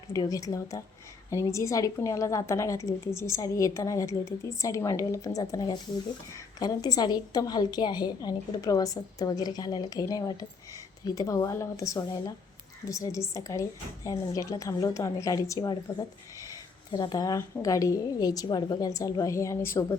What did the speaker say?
Video घेतला होता. आणि मी जी साडी पुण्याला जाताना घातली होती, जी साडी येताना घातली होती, तीच साडी मांडवीला पण जाताना घातली होती, कारण ती साडी एकदम हलकी आहे आणि कुठं प्रवासात वगैरे घालायला काही नाही वाटत. तर इथे भाऊ आला होता सोडायला दुसऱ्या दिवशी सकाळी. त्या गेटला थांबलो होतो आम्ही गाडीची वाट बघत. तर आता गाडी यायची वाट बघायला चालू आहे आणि सोबत.